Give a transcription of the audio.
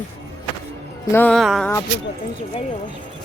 ના, આપણે પતંગ ચગાવીએ હવે.